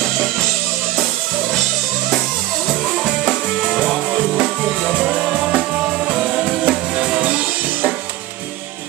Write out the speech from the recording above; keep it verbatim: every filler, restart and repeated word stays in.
Walk into your